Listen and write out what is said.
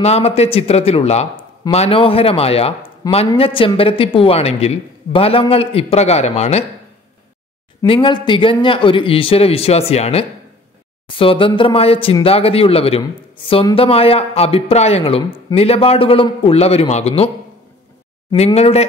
ഒന്നാമത്തെ ചിത്രത്തിലുള്ള മനോഹരമായ മഞ്ഞ ചെമ്പരത്തിപ്പൂവാണെങ്കിൽ ഫലങ്ങൾ ഇപ്രകാരമാണ്. നിങ്ങൾ തികഞ്ഞ ഒരു ഈശ്വര വിശ്വാസിയാണ്. സ്വതന്ത്രമായ ചിന്താഗതിയുള്ളവരും സ്വന്തമായ അഭിപ്രായങ്ങളും നിലപാടുകളും ഉള്ളവരുമാകുന്നു. നിങ്ങളുടെ